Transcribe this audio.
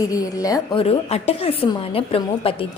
சீரியலில் ஒரு அட்டகாசமான ப்ரொமோ பற்றி.